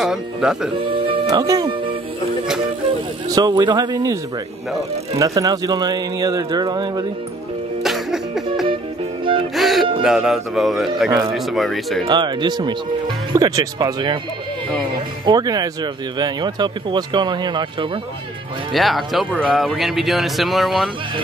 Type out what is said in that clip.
Nothing. Okay. So we don't have any news to break? No. Nothing else? You don't know any other dirt on anybody? No, not at the moment. I gotta do some more research. All right, do some research. We got Jason Pozzo here. Organizer of the event. You want to tell people what's going on here in October? Yeah, October. We're going to be doing a similar one.